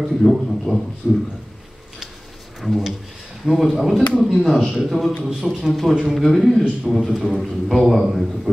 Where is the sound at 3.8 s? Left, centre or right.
Centre.